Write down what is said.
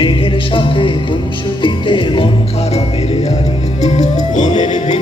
মেঘের সাথে খুনসুটিতে মন খারাপের আড়ি মনের।